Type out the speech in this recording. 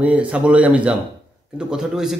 আমি চাবলৈ আমি যাম। কিন্তু কথাটো হৈছে।